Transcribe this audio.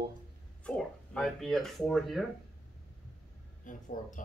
4. I'd be at 4 here. And 4 up top.